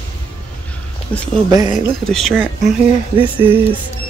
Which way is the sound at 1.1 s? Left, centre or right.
Centre.